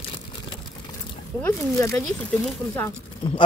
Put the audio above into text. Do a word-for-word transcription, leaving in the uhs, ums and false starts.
Pourquoi tu nous as pas dit que c'était bon comme ça?